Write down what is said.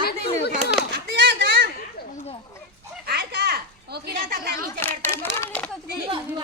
అత్తయ్య.